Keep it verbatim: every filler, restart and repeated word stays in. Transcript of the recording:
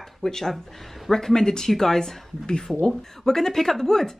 which I've recommended to you guys before. We're gonna pick up the wood.